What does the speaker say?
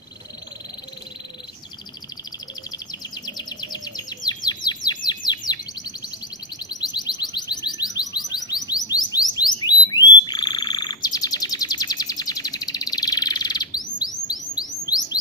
(no speech)